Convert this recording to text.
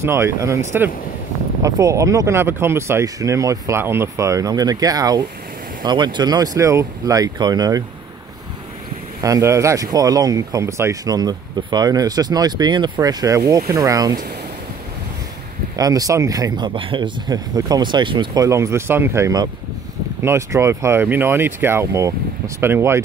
Night, and instead of, I thought, I'm not going to have a conversation in my flat on the phone. I'm going to get out. I went to a nice little lake I know, and it was actually quite a long conversation on the phone. It was just nice being in the fresh air, walking around, and the sun came up. The conversation was quite long, so the sun came up. Nice drive home. You know, I need to get out more. I'm spending way